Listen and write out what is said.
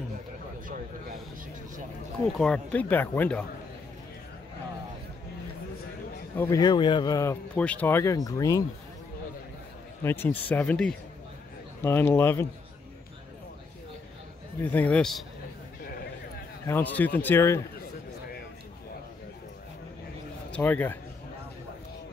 Cool car, big back window. Over here we have a Porsche Targa in green, 1970, 911. What do you think of this? Houndstooth interior. Targa.